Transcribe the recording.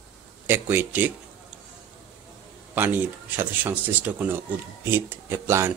অ্যাকোয়েটিক, পানির সাথে সংশ্লিষ্ট কোনো উদ্ভিদ, এ প্লান্ট।